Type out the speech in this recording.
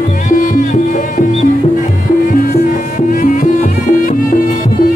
(no speech)